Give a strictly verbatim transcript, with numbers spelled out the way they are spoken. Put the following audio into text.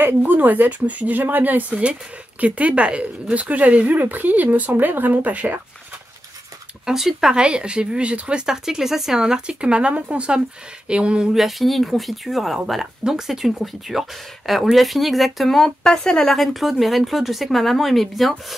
Goût noisette, je me suis dit j'aimerais bien essayer, qui était, bah, de ce que j'avais vu, le prix, il me semblait vraiment pas cher. Ensuite pareil, j'ai vu, j'ai trouvé cet article et ça c'est un article que ma maman consomme et on, on lui a fini une confiture, alors voilà, donc c'est une confiture. Euh, on lui a fini exactement, pas celle à la Reine Claude, mais Reine Claude je sais que ma maman aimait bien.